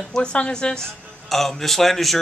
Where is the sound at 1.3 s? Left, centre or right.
Centre.